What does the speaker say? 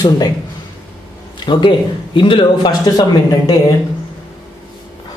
ఉంటాయి. ఓకే, ఇందులో first some ఏంటంటే